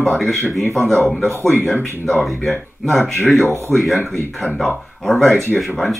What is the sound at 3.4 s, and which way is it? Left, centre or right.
Speech, right.